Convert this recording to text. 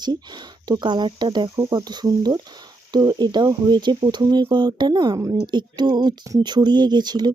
তো কালারটা দেখো কত সুন্দর। তো এটাও হয়েছে। প্রথমের কয়েকটা না একটু ছড়িয়ে গেছিলো।